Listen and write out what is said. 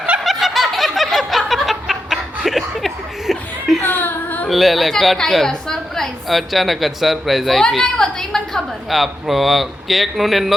લે લે, કટ કર. સરપ્રાઈઝ. અચાનક જ સરપ્રાઈઝ આપી. ફોન આવ્યો તો ઈ મને ખબર છે. આ કેક નું ને.